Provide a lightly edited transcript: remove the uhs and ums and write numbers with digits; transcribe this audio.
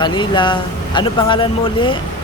Kanila. Ano pangalan mo uli?